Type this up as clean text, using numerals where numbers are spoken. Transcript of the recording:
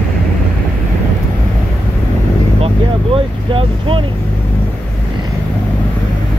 Fuck yeah, boys, 2020.